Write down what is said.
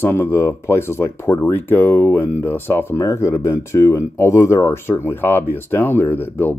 Some of the places like Puerto Rico and South America that I've been to, and although there are certainly hobbyists down there that build